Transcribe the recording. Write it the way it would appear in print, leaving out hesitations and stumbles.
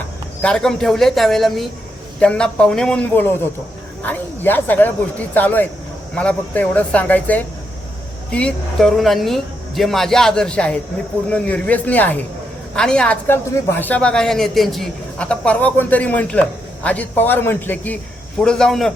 कार्यक्रम ठेवले, त्यावेळेला मी त्यांना पाहुणे म्हणून बोलवत होतो. आणि या सगळ्या गोष्टी चालू आहेत. मला फक्त एवढंच सांगायचं आहे की तरुणांनी जे माझे आदर्श आहेत, मी पूर्ण निर्व्यसनी आहे. आणि आजकाल तुम्ही भाषा बघा ह्या नेत्यांची. आता परवा कोणतरी म्हटलं, अजित पवार म्हटले की पुढं जाऊन.